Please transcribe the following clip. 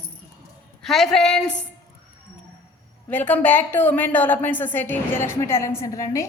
Hi friends, welcome back to Women Development Society Vijayalakshmi Talent Centre అండి.